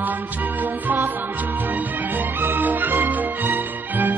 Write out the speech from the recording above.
中，花房中。